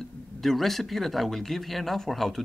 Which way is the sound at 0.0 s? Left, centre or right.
Centre.